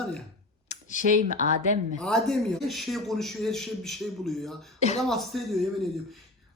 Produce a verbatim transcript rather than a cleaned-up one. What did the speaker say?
Var ya. Şey mi, Adem mi? Adem ya. Her şey konuşuyor, her şey bir şey buluyor ya. Adam hasta ediyor, yemin ediyorum.